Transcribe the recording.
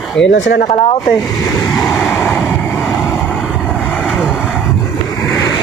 Ngayon lang sila nakalaot eh.